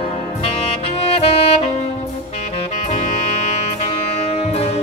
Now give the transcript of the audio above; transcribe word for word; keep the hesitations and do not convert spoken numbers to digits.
(no speech)